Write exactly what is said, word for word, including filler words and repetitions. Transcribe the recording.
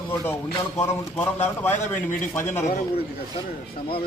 ఇంకోటి ఉండాలి, quorum quorum లేకుంటే వాయిదా వేయండి మీటింగ్ పదిన్నర. గురించి కదా సార్ సమావేశం.